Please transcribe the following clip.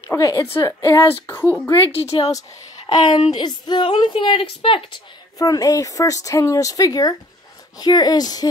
Okay, it has cool, great details, and it's the only thing I'd expect from a first 10 years figure. Here is